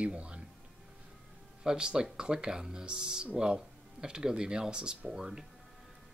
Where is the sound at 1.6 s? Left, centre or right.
Centre.